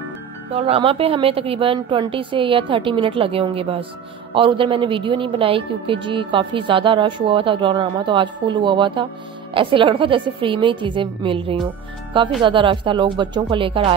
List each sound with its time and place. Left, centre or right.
0.5 s a woman's voice: centre